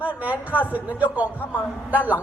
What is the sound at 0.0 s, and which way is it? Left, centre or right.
A man's voice, right.